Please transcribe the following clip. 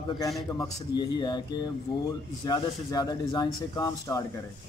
आपका कहने का मकसद यही है कि वो ज़्यादा से ज़्यादा डिज़ाइन से काम स्टार्ट करे।